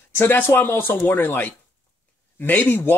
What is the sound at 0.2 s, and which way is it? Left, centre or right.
Speech, left.